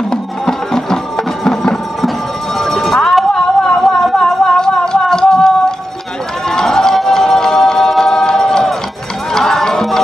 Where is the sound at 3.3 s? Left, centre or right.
Centre.